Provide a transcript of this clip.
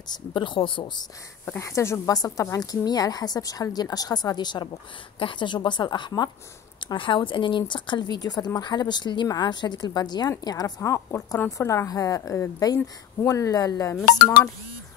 بالخصوص. فكنحتاجوا البصل طبعا كمية على حسب شحال ديال الأشخاص غادي يشربوا. كنحتاجوا بصل أحمر. حاولت انني نتقل الفيديو في هذه المرحلة باش اللي ما عارفش هذيك الباديان يعرفها. والقرنفل راه باين هو المسمار.